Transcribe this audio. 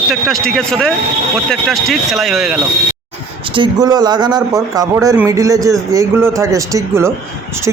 প্রত্যেকটা স্টিকের সাথে প্রত্যেকটা স্টিক সেলাই হয়ে গেল। স্টিকগুলো লাগানোর পর কাপড়ের মিডিলে যে এইগুলো থাকে স্টিকগুলো।